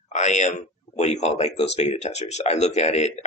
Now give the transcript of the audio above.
I am what you call like those beta testers. I look at it.